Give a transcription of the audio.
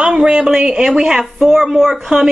I'm rambling, and we have 4 more coming.